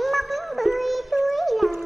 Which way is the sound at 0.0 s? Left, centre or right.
Centre.